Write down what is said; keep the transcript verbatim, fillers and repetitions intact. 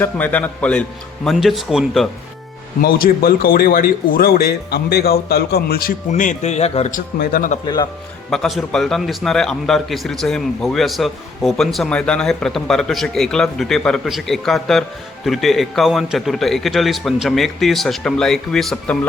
मैदानात पळेल. म्हणजेच कोणतं? मौजे बलकवडेवाडी, उरवडे, आंबेगाव, तालुका मुळशी, पुणे येथे या घरच्याच मैदानात आपल्याला बकासूर पलताना दिसणार आहे. आमदार केसरीचं हे भव्य असं ओपनचं मैदान आहे. प्रथम पारितोषिक एक लाख, द्वितीय पारितोषिक एकाहत्तर, तृतीय एकावन्न, चतुर्थ एकेचाळीस, पंचम एकतीस, षष्टमला एकवीस, सप्तमला.